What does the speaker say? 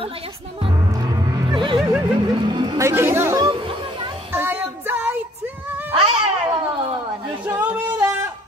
Ayas naman. Ay, thank you. I am Titan! Ay, ay, ay, ay, ay, ay, You show me that.